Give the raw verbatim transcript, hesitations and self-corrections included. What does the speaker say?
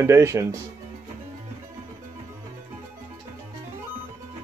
Recommendations.